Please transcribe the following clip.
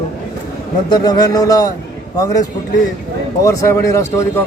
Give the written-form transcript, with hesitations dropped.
नंतर 99ला काँग्रेस फुटली, पवारसाहेबांनी राष्ट्रवादी काँग्रेस.